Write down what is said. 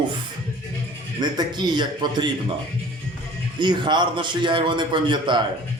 Не такий, як потрібно. І гарно, що я його не пам'ятаю.